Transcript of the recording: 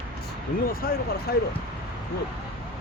용문아 사이로 가라, 사이로. Good.